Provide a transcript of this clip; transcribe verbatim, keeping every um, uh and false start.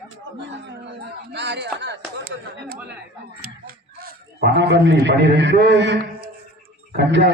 பனம்பள்ளி பனிரெண்டு, கஞ்சா.